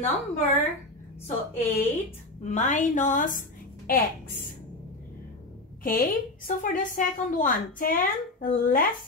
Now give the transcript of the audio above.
Number, so 8 minus x. Okay, so for the second one, 10 less